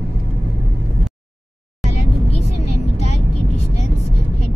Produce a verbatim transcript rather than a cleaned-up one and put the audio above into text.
कालाढूंगी से नैनीताल की डिस्टेंस है।